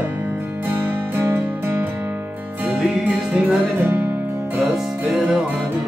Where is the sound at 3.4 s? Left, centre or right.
Right.